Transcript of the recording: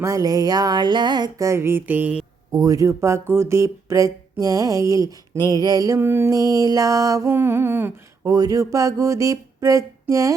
മലയാള കവിതേ. ഒരു പകുതി പ്രജ്ഞയിൽ നിഴലും നിലാവും, ഒരു പകുതി പ്രജ്ഞ.